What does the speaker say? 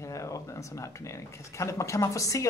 Av en sån här turnering? Kan man få se